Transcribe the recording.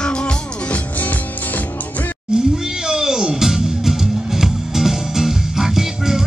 Rio. I keep it.